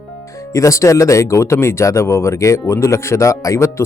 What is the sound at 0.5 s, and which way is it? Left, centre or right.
Speech, left.